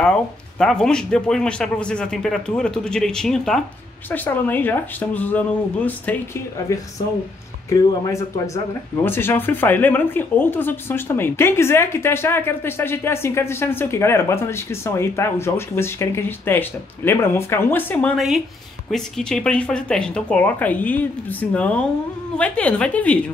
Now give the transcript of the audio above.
Tá? Vamos depois mostrar pra vocês a temperatura, tudo direitinho, tá? Está instalando aí já. Estamos usando o BlueStacks, a versão, creio, a mais atualizada, né? E vamos testar o Free Fire. Lembrando que tem outras opções também. Quem quiser que teste, ah, quero testar GTA V, quero testar não sei o que. Galera, bota na descrição aí, tá? Os jogos que vocês querem que a gente testa. Lembrando, vamos ficar uma semana aí com esse kit aí pra gente fazer teste. Então coloca aí, senão não vai ter vídeo.